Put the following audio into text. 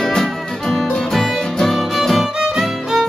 (no speech)